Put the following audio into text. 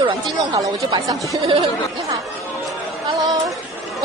软件弄好了，我就摆上去。你好，Hello。